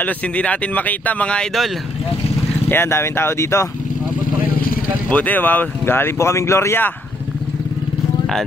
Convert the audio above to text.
Halos hindi natin makita mga idol. Ayan, daming tao dito. Buti, wow, galing po kaming Gloria.